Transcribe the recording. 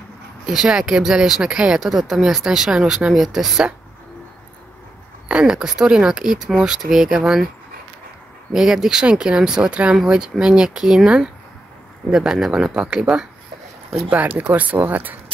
És elképzelésnek helyet adott, ami aztán sajnos nem jött össze. Ennek a sztorinak itt most vége van. Még eddig senki nem szólt rám, hogy menjek ki innen, de benne van a pakliba, hogy bármikor szólhat.